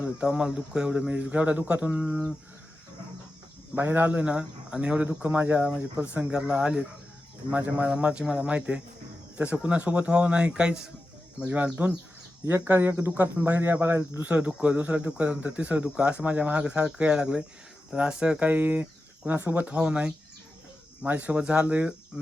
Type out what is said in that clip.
तेव्हा मला दुःख एवढं, मी एवढ्या दुःखातून बाहेर आलो आहे ना आणि एवढे दुःख माझ्या म्हणजे प्रसंगाला आलेत, तर मला माहिती आहे. तसं कुणासोबत व्हावं नाही काहीच. म्हणजे मला दोन एक एक दुःखातून बाहेर या बघायला दुसरं दुःख, दुसऱ्या दुःखातून तर तिसरं दुःख, असं माझ्या मागं सारखं यायला लागलं. तर असं काही कुणासोबत व्हावं नाही. माझ्यासोबत झालं.